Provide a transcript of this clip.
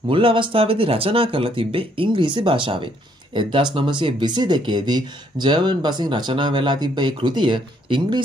මුල් අවස්ථාවේදී රචනා කරලා තිබ්බේ ඉංග්‍රීසි භාෂාවෙන්. 1922 දී ජර්මන් බසින් රචනා වෙලා තිබ්බ ඒ කෘතිය ඉංග්‍රීසි.